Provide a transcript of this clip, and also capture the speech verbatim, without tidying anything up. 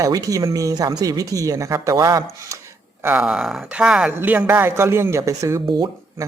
แต่วิธีมันมี สามสี่ วิธีนะครับ แต่ว่า ถ้าเลี่ยงได้ก็เลี่ยงอย่าไปซื้อบูทนะ